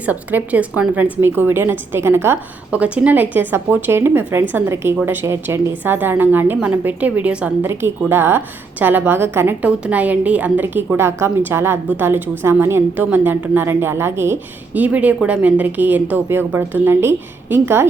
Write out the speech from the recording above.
Subscribe చేసుకోండి friends. మీకు video నచ్చితే కనుక ఒక చిన్న లైక్ చేసి సపోర్ట్ చేయండి. మీ ఫ్రెండ్స్ అందరికీ కూడా షేర్ చేయండి. సాధారణంగా అండి మనం పెట్టే వీడియోస్ అందరికీ కూడా చాలా బాగా కనెక్ట్ అవుతున్నాయండి. అందరికీ కూడా అక్క మేము చాలా అద్భుతాలు చూసామని ఎంతోమంది అంటున్నారండి. అలాగే ఈ వీడియో కూడా మీ అందరికీ ఎంతో ఉపయోగపడుతుందండి. ఇంకా.